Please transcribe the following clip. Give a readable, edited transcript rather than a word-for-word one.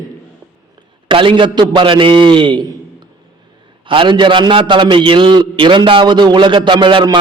கலிங்கத்துப்பரணி. அறிஞர் அண்ணா தலைமையில் இரண்டாவது உலக தமிழர்.